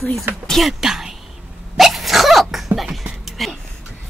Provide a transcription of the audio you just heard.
זריזות ידיים. בצחוק! די.